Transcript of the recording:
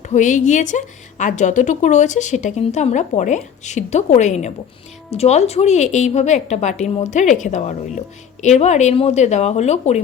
হয়েই গিয়েছে, আর যতটুকু রয়েছে সেটা কিন্তু আমরা পরে সিদ্ধ করেই নেব। জল ঝরিয়ে এইভাবে একটা বাটির মধ্যে রেখে দেওয়া রইল। এবার এর মধ্যে দেওয়া হলো।